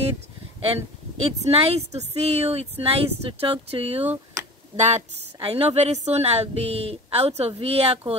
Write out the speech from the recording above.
And it's nice to see you. It's nice to talk to you. That I know very soon I'll be out of here.